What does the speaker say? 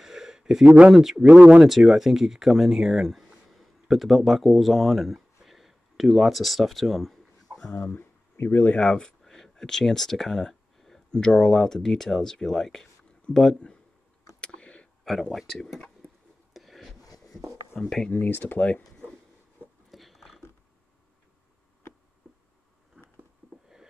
If you really wanted to, I think you could come in here and put the belt buckles on and do lots of stuff to them. You really have a chance to kind of draw out the details if you like, but I don't like to. I'm painting these to play.